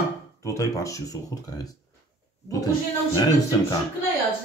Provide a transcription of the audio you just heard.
Tutaj patrzcie, suchutka jest. Tutaj. Bo później nam się Nie, będzie Justynka. przyklejać.